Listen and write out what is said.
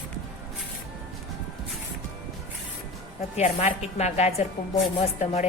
અત્યારે માર્કેટમાં ગાજર બહુ મસ્ત મળે.